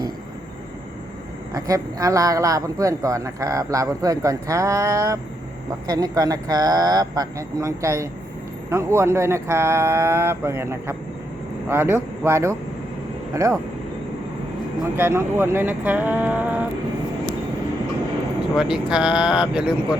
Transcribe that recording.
แค่ลาเพื่อนๆก่อนนะครับ ลาเพื่อนๆก่อนครับ บอกแค่นี้ก่อนนะครับฝากให้กำลังใจ น้องอ้วนด้วยนะครับว่าไงนะครับ ว่าดูว่าดู มาดู กำลังใจน้องอ้วนด้วยนะครับ สวัสดีครับ อย่าลืมกด